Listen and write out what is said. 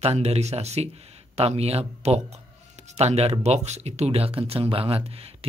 Standarisasi Tamiya box, standar box itu udah kenceng banget.